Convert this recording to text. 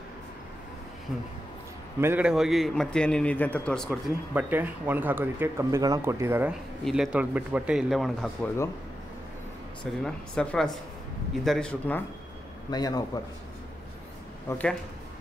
ಮೇಲ್ಗಡೆ ಹೋಗಿ ಮತ್ತೆ ಏನೇನಿದೆ ಅಂತ ತೋರಿಸ್ಕೊಡ್ತೀನಿ. ಬಟ್ಟೆ ಒಣಗಿ ಹಾಕೋದಕ್ಕೆ ಕಂಬಿಗಳನ್ನ ಕೊಟ್ಟಿದ್ದಾರೆ. ಇಲ್ಲೇ ತೊಳೆದ್ಬಿಟ್ಟು ಬಟ್ಟೆ ಇಲ್ಲೇ ಒಣಗಿ ಹಾಕ್ಬೋದು, ಸರಿನಾ? ಸರ್ಫರಾಜ್ ಇದ್ದರಿ ಶುಕ್ನ ನಯ್ಯನ ಊಪರ್. ಓಕೆ.